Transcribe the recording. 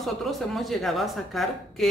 Nosotros hemos llegado a sacar que